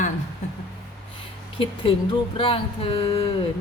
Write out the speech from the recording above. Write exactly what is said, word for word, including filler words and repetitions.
คิดถึงรูปร่างเธอ